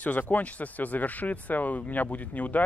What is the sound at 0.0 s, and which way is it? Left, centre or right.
Speech, left.